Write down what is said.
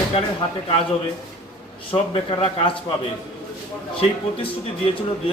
বেকারের হাতে কাজ হবে, সব বেকাররা কাজ পাবে, সেই প্রতিশ্রুতি দিয়েছিল।